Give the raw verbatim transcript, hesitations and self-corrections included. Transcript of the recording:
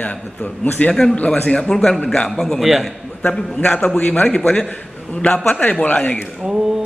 Ya betul. Mestinya kan lawan Singapura kan gampang gua menang. Iya. Tapi nggak tahu bagaimana kipernya dapat aja bolanya gitu. Oh.